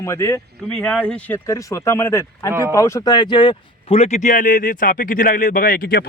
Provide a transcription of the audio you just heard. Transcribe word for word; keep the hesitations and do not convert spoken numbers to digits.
मध्ये तुम्ही ह्या हे शेतकरी स्वतः म्हणत आहेत आणि तुम्ही पाहू शकता याचे फुलं किती आले, ते चापे किती लागले बघा एक एक.